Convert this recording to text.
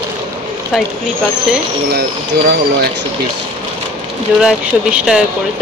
Side clip আছে। এগুলা জোড়া হলো 120। জোড়া 120 টাকা করে।